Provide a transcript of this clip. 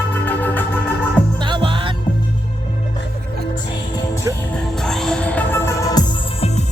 ตาหวาน